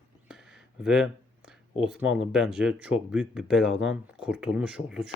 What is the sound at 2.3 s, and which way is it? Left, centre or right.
Speech, centre.